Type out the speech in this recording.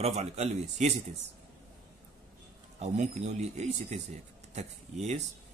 برافو عليك. قال له yes، yes it is. أو ممكن يقول لي yes it is، هي تكفي yes.